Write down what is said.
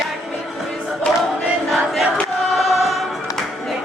Квітку сповнена тепла.